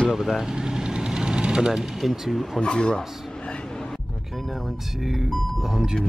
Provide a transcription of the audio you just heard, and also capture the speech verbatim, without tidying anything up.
Over there, and then into Honduras. Okay, now into the Honduran.